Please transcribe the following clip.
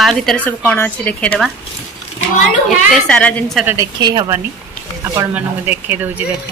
ଆ ଭିତରେ ସବୁ କ'ଣ ଅଛି ଦେଖେଇଦେବା। ଏତେ ସାରା ଜିନିଷ ତ ଦେଖେଇ ହବନି, ଆପଣମାନଙ୍କୁ ଦେଖେଇ ଦଉଛି, ଦେଖ।